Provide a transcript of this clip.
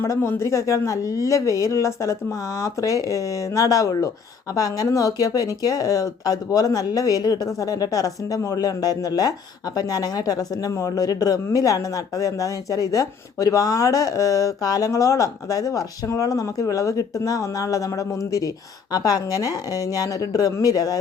നമ്മുടെ മുന്തിരിക്കൊക്കെ നല്ല വെയിലുള്ള സ്ഥലത്ത് മാത്രമേ നടാവുള്ളൂ. അപ്പോൾ അങ്ങനെ നോക്കിയപ്പോൾ എനിക്ക് അതുപോലെ നല്ല വെയിൽ കിട്ടുന്ന സ്ഥലം എന്റെ ടെറസിന്റെ മുകളിലേ ഉണ്ടായിരുന്നുള്ളൂ. അപ്പം ഞാനങ്ങനെ ടെറസിന്റെ മുകളിൽ ഒരു ഡ്രമ്മിലാണ് നട്ടത്. എന്താണെന്ന് വെച്ചാൽ ഇത് ഒരുപാട് കാലങ്ങളോളം, അതായത് വർഷങ്ങളോളം നമുക്ക് വിളവ് കിട്ടുന്ന ഒന്നാണല്ലോ നമ്മുടെ മുന്തിരി. അപ്പം അങ്ങനെ ഞാനൊരു ഡ്രമ്മിൽ, അതായത്